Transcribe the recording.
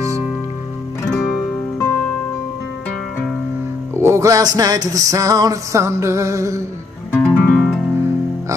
I woke last night to the sound of thunder.